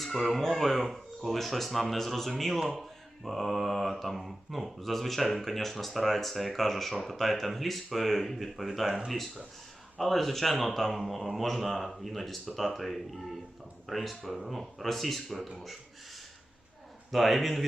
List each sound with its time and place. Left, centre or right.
0.0 s speech: centre
8.9 s speech: centre
10.0 s speech: centre
17.1 s speech: centre